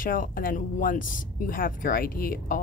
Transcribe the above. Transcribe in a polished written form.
And then once you have your ID all